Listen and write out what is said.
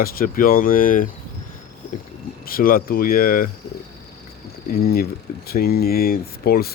Zaszczepiony przylatuje, inni, czy inni z Polski.